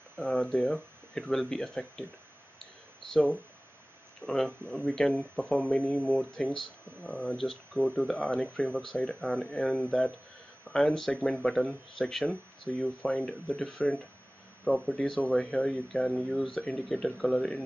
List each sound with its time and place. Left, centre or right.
0.2 s speech: centre
3.1 s speech: centre
12.3 s speech: left